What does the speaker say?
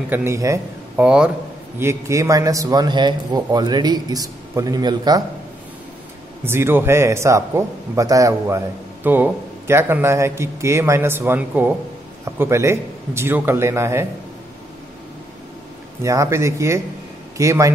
करनी है और ये k - 1 है वो ऑलरेडी इस पॉलिनोमियल का ज़ीरो है, ऐसा आपको बताया हुआ है। तो क्या करना है कि k - 1 को आपको पहले ज़ीरो कर लेना है। यहाँ पे देखिए k-